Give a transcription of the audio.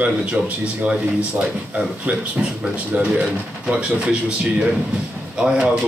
Development jobs using IDEs like Eclipse, which was mentioned earlier, and Microsoft Visual Studio. I, however,